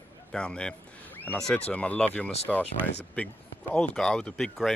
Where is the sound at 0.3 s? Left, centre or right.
Centre.